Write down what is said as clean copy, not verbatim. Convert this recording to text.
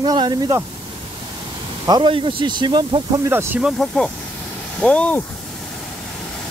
장난 아닙니다. 바로 이것이 심원폭포입니다. 심원폭포. 오우.